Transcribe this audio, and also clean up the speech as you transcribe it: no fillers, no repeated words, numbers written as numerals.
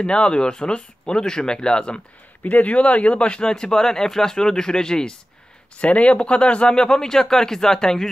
Ne alıyorsunuz? Bunu düşünmek lazım. Bir de diyorlar yılbaşından itibaren enflasyonu düşüreceğiz. Seneye bu kadar zam yapamayacaklar ki zaten.